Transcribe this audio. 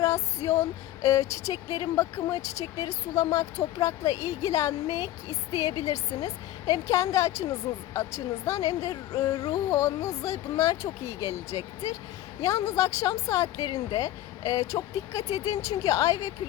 Dekorasyon, çiçeklerin bakımı, çiçekleri sulamak, toprakla ilgilenmek isteyebilirsiniz. Hem kendi açınızdan hem de ruhunuza bunlar çok iyi gelecektir. Yalnız akşam saatlerinde çok dikkat edin çünkü Ay ve